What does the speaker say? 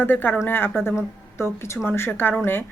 আপনাদের কারণে, আপনাদের মতো কিছু মানুষের কারণে।